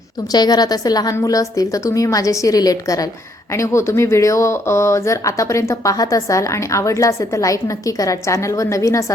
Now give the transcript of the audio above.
तुमच्याही घरात असे लहान मुलं असतील तर तुम्ही माझ्याशी रिलेट कराल. आणि हो, तुम्ही व्हिडिओ जर आतापर्यंत पाहत असाल आणि आवडला असेल तर लाईक नक्की करा. चॅनलवर नवीन असाल.